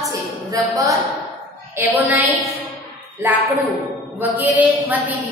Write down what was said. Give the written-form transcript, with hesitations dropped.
છે. રબર, એબોનાઇટ, લાકડું વગેરેમાંથી.